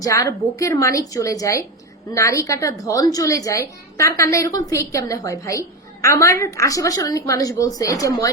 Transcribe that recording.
যার বুকের মানিক চলে যায়, নারী কাটা ধন চলে যায়, তার কান্না এরকম ফেক কেমনে হয় ভাই? আমার আশেপাশের অনেক মানুষ বলছে যে।